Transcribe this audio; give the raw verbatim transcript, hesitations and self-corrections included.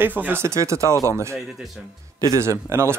Of is dit weer totaal wat anders? Nee, dit is hem. Dit is hem. En alles.